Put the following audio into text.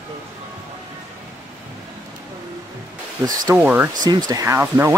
The store seems to have no